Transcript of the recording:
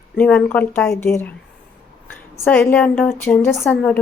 ನೀವು ಅಂದ್ಕೊಳ್ತಾ ಇದ್ದೀರಾ. ಸೊ ಇಲ್ಲಿ ಒಂದು ಚೇಂಜಸ್ ಅನ್ನೋದು.